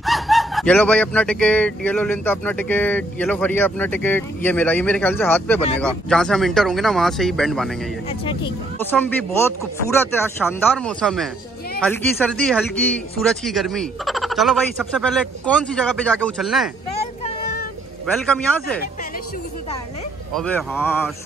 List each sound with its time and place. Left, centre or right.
0.0 s speech: centre
8.7 s a man's voice: centre
18.1 s speech: centre
20.3 s a man's voice: centre